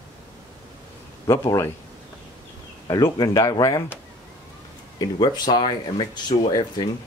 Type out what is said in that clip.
Properly. I look in diagram in the website and make sure everything.